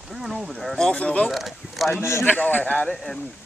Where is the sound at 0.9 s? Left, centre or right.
Centre.